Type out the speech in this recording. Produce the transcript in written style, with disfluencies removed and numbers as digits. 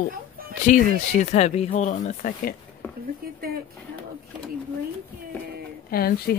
Jesus, she's heavy. Hold on a second. Look at that Hello Kitty blanket. And she